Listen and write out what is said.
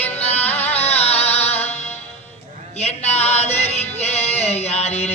என்ன ஆதரிக்க யார்?